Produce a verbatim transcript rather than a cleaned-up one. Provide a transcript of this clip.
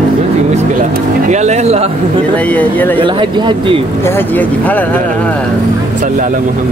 ما في مشكلة. يلا يلا. يلا يلا. يلا حجي حجي. يا haji haji. Halal halal halal. صلي على محمد.